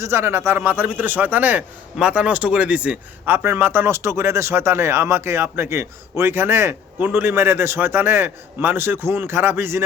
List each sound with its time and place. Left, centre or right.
0.0 s a man's voice: right; by 3.0 s centre
3.2 s speech: right